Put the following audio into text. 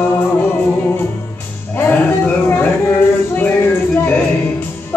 And the record's clear today.